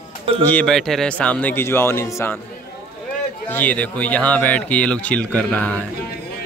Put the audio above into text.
ये बैठे रहे सामने की जुआन इंसान, ये देखो यहाँ बैठ के ये लोग चिल कर रहा है।